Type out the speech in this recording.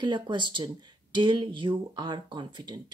Question till you are confident.